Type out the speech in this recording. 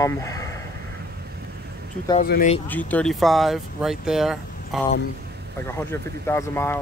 2008 G35 right there, like 150,000 miles.